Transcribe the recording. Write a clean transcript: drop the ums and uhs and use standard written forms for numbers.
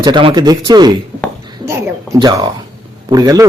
সেটা আমাকে দেখছে, যা পড়ে গেল।